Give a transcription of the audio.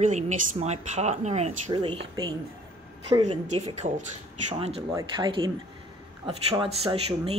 Really miss my partner, and it's really been proven difficult trying to locate him. I've tried social media.